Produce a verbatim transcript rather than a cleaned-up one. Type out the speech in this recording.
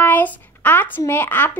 Guys, आज मैं आप।